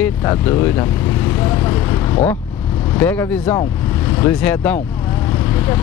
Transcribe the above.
Tá doido, rapaz. Ó, pega a visão dos redão.